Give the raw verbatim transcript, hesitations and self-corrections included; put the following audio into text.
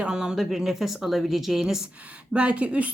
anlamda bir nefes alabileceğiniz, belki üst